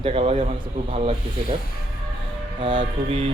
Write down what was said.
কালারই আমার কাছে খুব ভালো লাগতেছে এটা। খুবই।